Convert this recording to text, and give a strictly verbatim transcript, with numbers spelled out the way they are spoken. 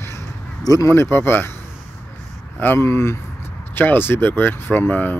Good morning, Papa. I'm Charles Ibekwe from uh,